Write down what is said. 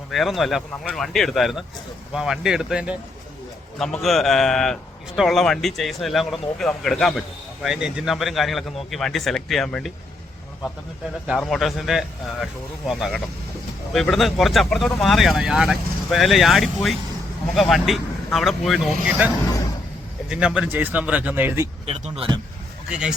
വേറൊന്നുമല്ല, അപ്പം നമ്മളൊരു വണ്ടി എടുത്തായിരുന്നു. അപ്പോൾ ആ വണ്ടി എടുത്തതിന്റെ നമുക്ക് ഇഷ്ടമുള്ള വണ്ടി ചേസ് എല്ലാം കൂടെ നോക്കി നമുക്ക് എടുക്കാൻ പറ്റും. അപ്പോൾ അതിന്റെ എഞ്ചിൻ നമ്പറും കാര്യങ്ങളൊക്കെ നോക്കി വണ്ടി സെലക്ട് ചെയ്യാൻ വേണ്ടി നമ്മൾ പത്തനംതിട്ടയിലെ സ്റ്റാർ മോട്ടോഴ്സിന്റെ ഷോറൂം വന്നതാണ് കേട്ടോ. അപ്പോൾ ഇവിടുന്ന് കുറച്ച് അപ്പുറത്തോട്ട് മാറിയാണ് യാർഡ്. അപ്പോൾ അതിൽ യാർഡിൽ പോയി നമുക്ക് വണ്ടി അവിടെ പോയി നോക്കിയിട്ട് എഞ്ചിൻ നമ്പറും ചേസ് നമ്പറൊക്കെ ഒന്ന് എഴുതി എടുത്തുകൊണ്ട് വരാം. Okay guys.